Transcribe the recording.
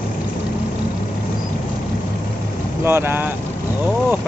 รอนะ โอ้